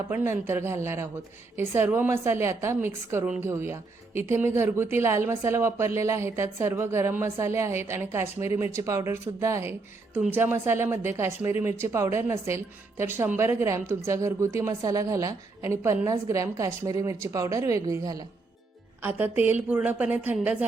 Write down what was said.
आपण नंतर घालणार आहोत. हे सर्व मसाले आता मिक्स करून घेऊया. इथे मी घरगुती लाल मसाला वापरलेला आहे, त्यात सर्व गरम मसाले आहेत आणि काश्मीरी मिरची पावडरसुद्धा आहे. तुमच्या मसाल्यामध्ये काश्मीरी मिरची पावडर नसेल तर 100 ग्रॅम तुमचा घरगुती मसाला घाला आणि 50 ग्रॅम काश्मीरी मिरची पावडर वेगळी घाला. आता तेल पूर्णपणे थंड झालं.